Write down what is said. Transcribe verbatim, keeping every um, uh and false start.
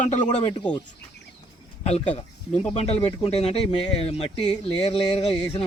పంటలు కూడా పెట్టుకోవచ్చు అల్కగా. దుంప పంటలు పెట్టుకుంటే ఏంటంటే మే- మట్టి లేయర్ లేయర్గా వేసిన.